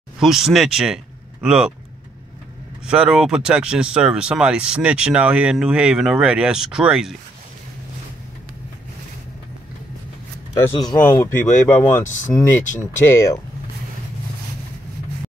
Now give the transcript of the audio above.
Who's snitching? Look. Federal Protection Service. Somebody snitching out here in New Haven already. That's crazy. That's what's wrong with people. Everybody wants to snitch and tell.